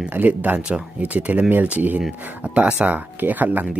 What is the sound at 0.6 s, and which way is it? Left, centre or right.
Speech, right.